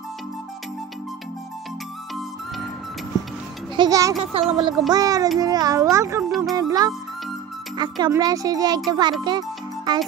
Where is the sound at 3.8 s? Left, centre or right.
Centre.